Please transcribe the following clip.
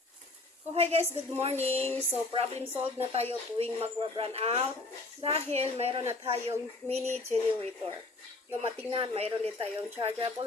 So hi guys, good morning. So problem solved na tayo tuwing mag-run out dahil mayroon na tayong mini generator. Dumating na, mayroon din tayong chargeable.